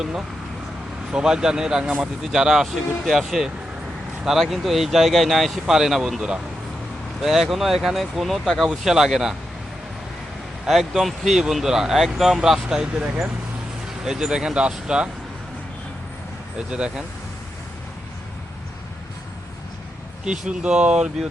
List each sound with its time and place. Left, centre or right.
0.0 s speech: centre
10.7 s speech: centre
16.6 s speech: centre
20.2 s speech: centre